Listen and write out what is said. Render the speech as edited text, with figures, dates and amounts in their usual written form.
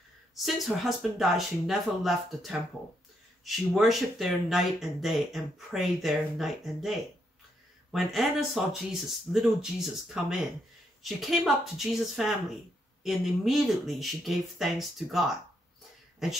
Since her husband died, she never left the temple. She worshipped there night and day and prayed there night and day. When Anna saw Jesus, little Jesus, come in, she came up to Jesus' family, and immediately she gave thanks to God. And